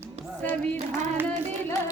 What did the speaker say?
संविधान दिलं.